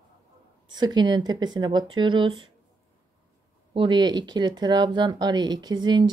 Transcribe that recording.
Sık iğnenin tepesine batıyoruz. Buraya ikili trabzan, araya iki zincir.